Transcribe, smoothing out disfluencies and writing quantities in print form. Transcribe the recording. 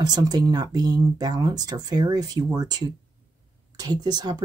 Of something not being balanced or fair if you were to take this opportunity.